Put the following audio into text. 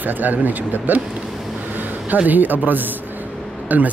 فئات أعلى منه يجي مدبل. هذه أبرز المزايا.